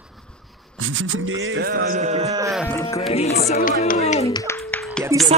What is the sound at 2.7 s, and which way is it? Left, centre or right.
Speech, centre.